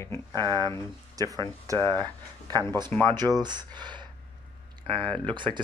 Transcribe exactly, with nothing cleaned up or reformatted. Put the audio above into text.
Um, different uh, C A N bus modules. Uh, looks like this.